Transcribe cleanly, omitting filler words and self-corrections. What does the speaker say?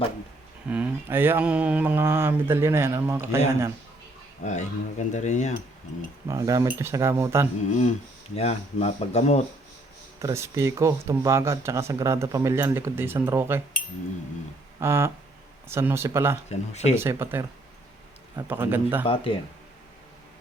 Ay, ang mga medalya na yan, ang mga kakayahan yan. Ay, maganda rin yan. Mga gamit nyo sa gamutan. Yan, mapaggamot. Tres Pico, Tumbaga, at saka Sagrada Pamilya, ang likod di San Roque. Ah, San Jose pala. San Jose. San Jose Pater. Napakaganda. Pater.